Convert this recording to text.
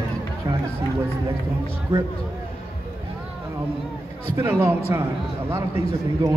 Trying to see what's next on the script. It's been a long time. A lot of things have been going